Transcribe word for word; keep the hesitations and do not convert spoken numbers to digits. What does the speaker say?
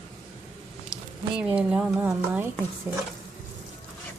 ഇനി ഇവയെല്ലാം ഒന്ന് നന്നായി മിക്സ് ചെയ്യാം.